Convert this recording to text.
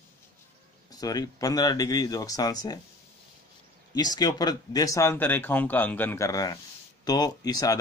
Sorry 15 degree जो अक्षांश है, इसके ऊपर देशांतर रेखाओं का अंकन कर रहे हैं। तो इस आधार।